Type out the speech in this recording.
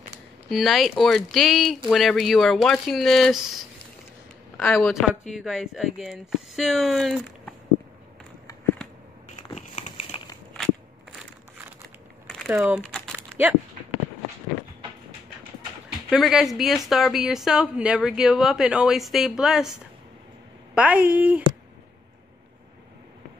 Night or day, whenever you are watching this. I will talk to you guys again soon. So, yep. Remember, guys, be a star, be yourself, never give up, and always stay blessed. Bye.